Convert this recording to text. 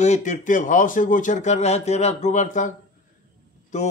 तृतीय भाव से गोचर कर रहा है 13 अक्टूबर तक, तो।